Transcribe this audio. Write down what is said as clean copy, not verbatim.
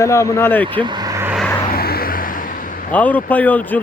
Selamun aleyküm. Avrupa yolculuğu.